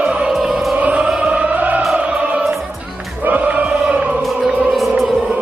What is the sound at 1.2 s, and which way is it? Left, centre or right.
Music, right.